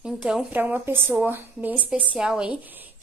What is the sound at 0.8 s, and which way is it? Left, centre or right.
Speech, right.